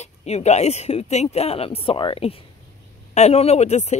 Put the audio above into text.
You guys who think that, I'm sorry. I don't know what to say.